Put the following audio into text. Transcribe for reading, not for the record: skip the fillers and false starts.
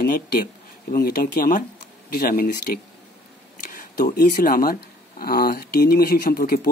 Tape, এবং এটাও কি আমার ডিটারমিনিস্টিক। তো এই ছিল আমার টিউরিং মেশিন সম্পর্কে।